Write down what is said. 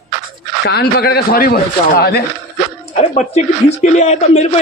कान पकड़ के सॉरी बोल साले। अरे, बच्चे की फीस के लिए आया था मेरे को।